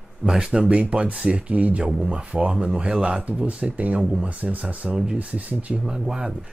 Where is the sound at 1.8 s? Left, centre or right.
Right.